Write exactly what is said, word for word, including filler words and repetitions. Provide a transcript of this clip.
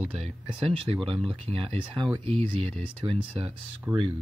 Do. Essentially what I'm looking at is how easy it is to insert screws.